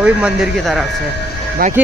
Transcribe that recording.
मंदिर की तरफ से। बाकी।